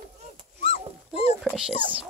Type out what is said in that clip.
Oh, precious.